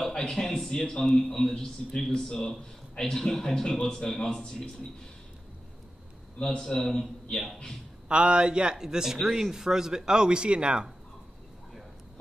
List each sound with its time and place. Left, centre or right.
0.1 s a man's voice: centre
4.2 s a man's voice: centre
6.6 s a man's voice: centre
8.1 s a man's voice: right